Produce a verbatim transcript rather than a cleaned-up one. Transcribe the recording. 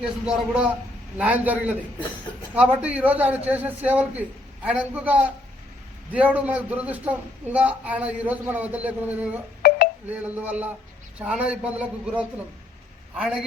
కేసుల ద్వారా కూడా న్యాయం జరిగినది. కాబట్టి ఈరోజు ఆయన చేసిన సేవలకి ఆయన ఇంకొక దేవుడు మనకు దురదృష్టంగా ఆయన ఈరోజు మన వద్ద లేకుండా లేనందువల్ల చాలా ఇబ్బందులకు గురవుతున్నాం. ఆయన.